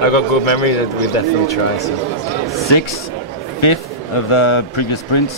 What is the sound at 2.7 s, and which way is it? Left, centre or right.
Speech, left.